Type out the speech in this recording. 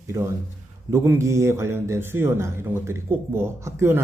이런 녹음기에 관련된 수요나 이런 것들이 꼭 뭐 학교나.